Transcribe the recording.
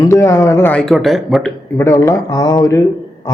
എന്ത് വേണമെങ്കിലും ആയിക്കോട്ടെ, ബട്ട് ഇവിടെയുള്ള ആ ഒരു